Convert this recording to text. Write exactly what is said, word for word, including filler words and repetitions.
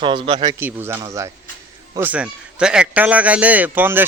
সহজ ভাষায় কি বোঝানো যায়, বুঝছেন তো? একটা লাগাইলে পঞ্চাশ।